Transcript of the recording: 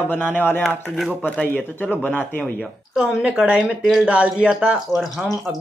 बनाने वाले हैं आप सभी को पता ही है। तो चलो बनाते हैं भैया। तो हमने कढ़ाई में तेल डाल दिया था और हम अब।